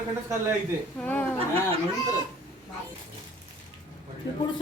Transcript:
खाल्लाय इथे. हा, म्हणून तर.